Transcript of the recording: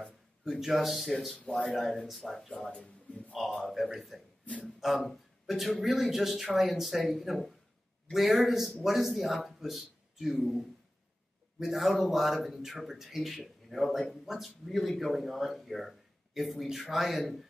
who just sits wide-eyed and slack-jawed in awe of everything. But to really just try and say, you know, what does the octopus do without a lot of interpretation? You know, like what's really going on here if we try and